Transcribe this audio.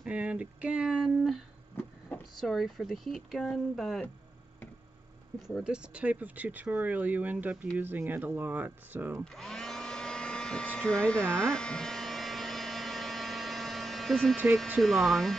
And again, sorry for the heat gun, but for this type of tutorial you end up using it a lot, so let's try that. Doesn't take too long.